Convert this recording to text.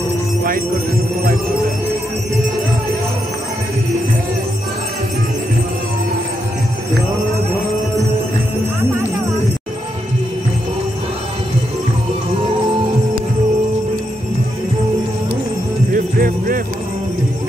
White कर देना, white कर देना। Drift, drift, drift.